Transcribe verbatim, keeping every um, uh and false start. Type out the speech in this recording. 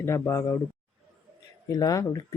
ఇలా బాగా ఉడుకు ఇలా ఉడికి.